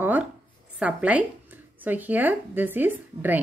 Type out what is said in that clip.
Or supply. So here this is drain.